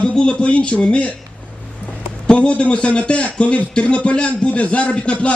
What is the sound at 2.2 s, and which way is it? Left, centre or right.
A man's voice, left.